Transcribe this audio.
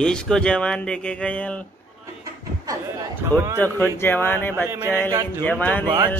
इसको जवान देखेगा यार, खुद तो खुद जवान है, बच्चा है, लेकिन जवान है।